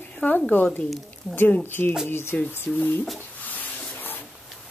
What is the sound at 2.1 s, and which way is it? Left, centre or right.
Speech, left.